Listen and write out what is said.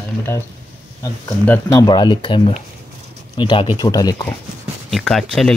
बेटा इतना गंदा, इतना बड़ा लिखा है, मिटा के छोटा लिखो। लिखा अच्छा।